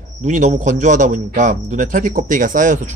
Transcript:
눈이 너무 건조하다 보니까 눈에 탈피 껍데기가 쌓여서.